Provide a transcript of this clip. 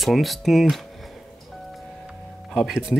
Ansonsten habe ich jetzt